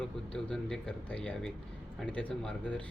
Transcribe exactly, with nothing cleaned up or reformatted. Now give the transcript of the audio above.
उद्योगधंदे करता यावेत आणि त्याचं मार्गदर्शन.